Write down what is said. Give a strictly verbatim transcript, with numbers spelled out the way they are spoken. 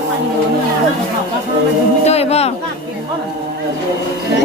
จ้อยบ่